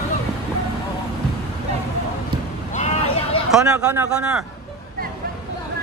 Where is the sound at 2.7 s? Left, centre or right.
Centre.